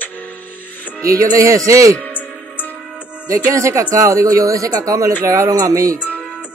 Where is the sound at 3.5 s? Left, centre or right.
Right.